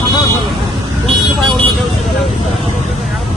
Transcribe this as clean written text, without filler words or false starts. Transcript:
সময় অন্য কেউ ছিল না।